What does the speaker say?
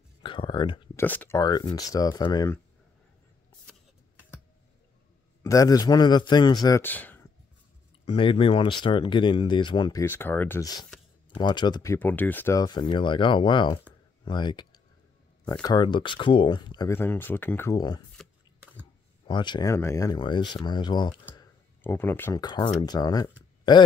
Card. Just art and stuff. I mean, that is one of the things that made me want to start getting these One Piece cards, is watch other people do stuff and you're like, oh wow, like, that card looks cool. Everything's looking cool. Watch anime anyways. I might as well open up some cards on it.